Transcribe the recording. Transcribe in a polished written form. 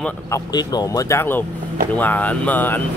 Ốc yết đồ mới chát luôn. Nhưng mà anh.